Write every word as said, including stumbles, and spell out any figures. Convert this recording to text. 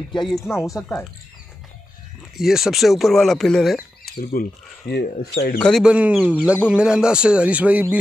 क्या ये इतना हो सकता है? ये सबसे ऊपर वाला पिलर है। बिल्कुल, ये इस साइड में। करीबन लगभग मेरे अंदाज से हरीश भाई।